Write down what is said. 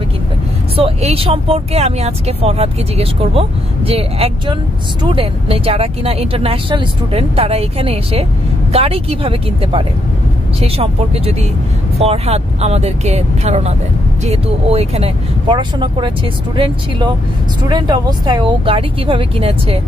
কিনবে। সো এই সম্পর্কে আমি আজকে ফরহাদকে জিজ্ঞেস করব যে একজন স্টুডেন্ট, যারা কিনা ইন্টারন্যাশনাল স্টুডেন্ট, তারা এখানে এসে গাড়ি কিভাবে কিনতে পারে, সেই সম্পর্কে যদি ফরহাদ আমাদেরকে ধারণা দেয়। যেহেতু ও এখানে পড়াশোনা করেছে, স্টুডেন্ট ছিল, স্টুডেন্ট অবস্থায় ও গাড়ি কিভাবে কিনেছে।